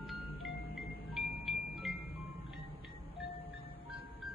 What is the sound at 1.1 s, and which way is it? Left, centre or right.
Music, centre.